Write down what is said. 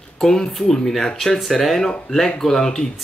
Con un fulmine a ciel sereno leggo la notizia.